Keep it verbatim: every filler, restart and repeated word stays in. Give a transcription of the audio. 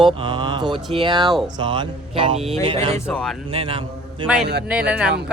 อ๋อ โซเชียล สอน แค่นี้ ไม่ไม่ได้สอน แนะนำหรือ ไม่ ว่า แนะนำ